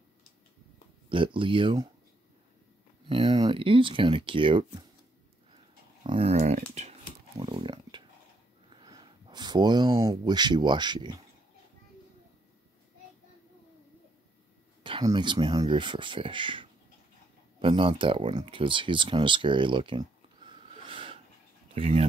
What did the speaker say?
Litleo. Yeah, he's kind of cute. Alright, what do we got? Foil Wishiwashi. Kind of makes me hungry for fish. But not that one, because he's kind of scary looking. Looking at